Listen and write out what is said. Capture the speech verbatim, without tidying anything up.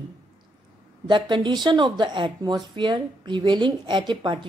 The condition of the atmosphere prevailing at a particular.